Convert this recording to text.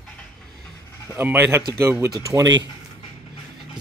I might have to go with the 20.